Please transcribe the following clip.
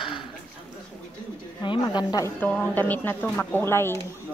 Ay, maganda itong damit na to, makulay.